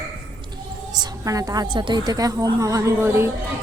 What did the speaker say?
आपण आता आज जातो इथे काय होम हवन गोरी.